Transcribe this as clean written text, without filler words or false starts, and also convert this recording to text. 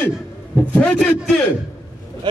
Fethetti.